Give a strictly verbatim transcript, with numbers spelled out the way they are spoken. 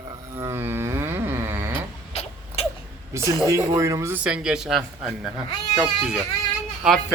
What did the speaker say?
Hmm. Bizim dingo oyunumuzu sen geç. Heh, anne. Heh. Çok güzel. Aferin.